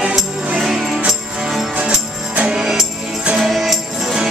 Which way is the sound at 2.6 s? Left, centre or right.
Centre.